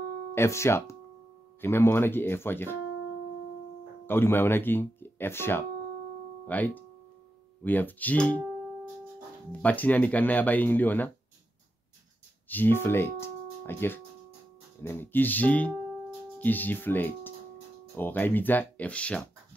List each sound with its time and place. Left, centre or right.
0.3 s speech: left
4.0 s speech: left
6.4 s speech: left
9.5 s speech: left
12.4 s speech: left